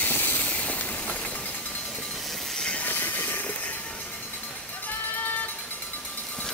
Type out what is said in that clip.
(no speech)